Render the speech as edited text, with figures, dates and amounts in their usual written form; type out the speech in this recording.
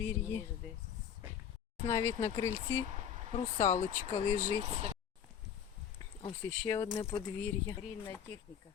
Навіть на крильці русалочка лежить. Ось іще одне подвір'я. Старинная техника.